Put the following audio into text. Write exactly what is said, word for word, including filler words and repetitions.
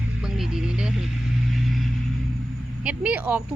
เบิ่งดีๆนี่เด้อเห็ด เห็ดมีออกทุก